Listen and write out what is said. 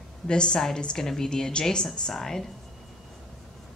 This side is going to be the adjacent side.